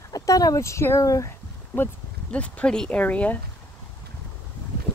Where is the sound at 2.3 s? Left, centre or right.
Centre.